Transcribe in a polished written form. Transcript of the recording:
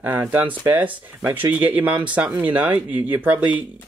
Dunce Best. Make sure you get your mum something, you know. You probably...